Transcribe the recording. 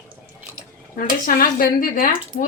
ನೋಡಿ, ಚೆನ್ನಾಗಿ ಬೆಂದಿದೆ.